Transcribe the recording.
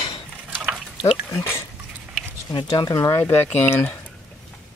Oh, just gonna dump him right back in.